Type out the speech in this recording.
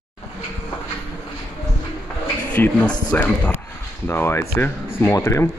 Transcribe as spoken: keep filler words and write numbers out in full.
Фитнес-центр. Давайте смотрим.